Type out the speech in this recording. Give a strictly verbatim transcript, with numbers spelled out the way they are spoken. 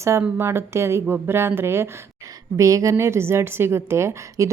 ಮಾಡುತ್ತೆ ಈ ಗೊಬ್ಬರ ಅಂದರೆ ಬೇಗನೆ ರಿಸಲ್ಟ್ ಸಿಗುತ್ತೆ ಇದು.